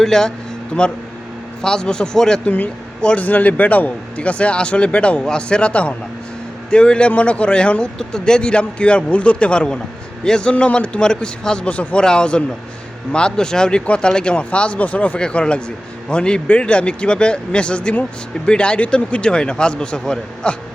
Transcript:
হইলে তোমার 5 বছর পরে তুমি অরিজিনালি বেড়াবো, ঠিক আছে, আসলে বেড়াবো আর সেরাতা হও না। তে হইলে মনে করো এখন উত্তরটা দিয়ে দিলাম, কেউ আর ভুল ধরতে পারবো না। এর জন্য মানে তোমার কইছি 5 বছর পরে আওয়ার জন্য। মাত সাহেবের কথা লাগে আমার 5 বছর অপেক্ষা করা লাগছে। এখন এই বেডটা আমি কীভাবে মেসেজ দিব, এই বেড আইডি তো আমি খুঁজে পাই না 5 বছর পরে। আহ।